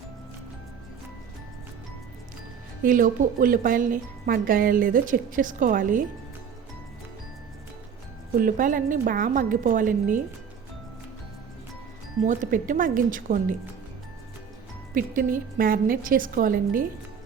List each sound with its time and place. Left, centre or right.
2.8 s speech: right
8.4 s speech: right
12.2 s speech: right
14.9 s speech: right